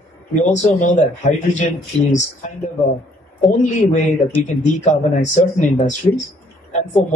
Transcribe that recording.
We also know that hydrogen is kind of a only way that we can decarbonize certain industries. And for